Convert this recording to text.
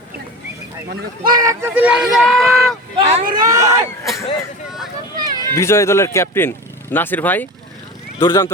বিজয়ী দলের ক্যাপ্টেন নাসির ভাই দুর্দান্ত।